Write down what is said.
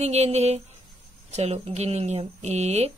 गेंदे हैं? चलो गिनेंगे हम। 1।